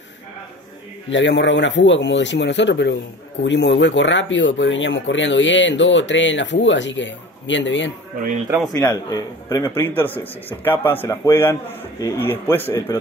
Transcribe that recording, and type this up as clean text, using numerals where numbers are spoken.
Le habíamos robado una fuga, como decimos nosotros, pero cubrimos el hueco rápido, después veníamos corriendo bien, 2, 3 en la fuga, así que bien de bien. Bueno, y en el tramo final, premio Sprinter, se escapan, se la juegan, y después el pelotón.